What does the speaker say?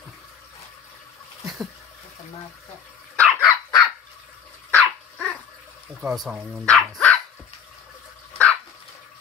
お母さんを呼んでます。